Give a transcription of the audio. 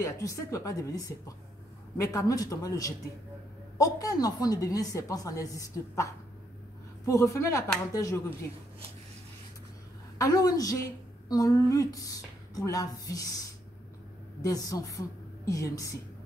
Tu sais que tu ne vas pas devenir serpent. Mais quand même, tu t'en vas le jeter. Aucun enfant ne devient serpent, ça n'existe pas. Pour refermer la parenthèse, je reviens. À l'ONG, on lutte pour la vie des enfants IMC.